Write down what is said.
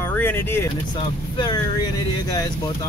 Rainy day, and it's a very rainy day, guys, but